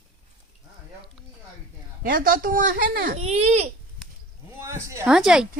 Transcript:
એ તો તું હે ને. હા જય.